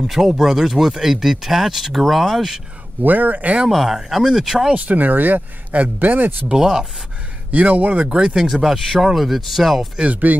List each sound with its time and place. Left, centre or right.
0.0 s speech: centre
3.0 s speech: right
3.6 s speech: centre
4.7 s speech: right
6.5 s speech: right
7.5 s speech: right
8.1 s speech: right
8.6 s speech: right
9.1 s speech: centre